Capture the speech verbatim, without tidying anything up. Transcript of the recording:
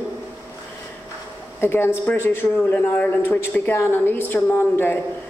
Against British rule in Ireland, which began on Easter Monday.